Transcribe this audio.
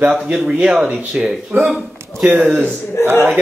About to get a reality check. Because I